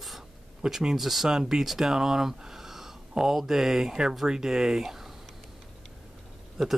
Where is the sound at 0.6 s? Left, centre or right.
Centre.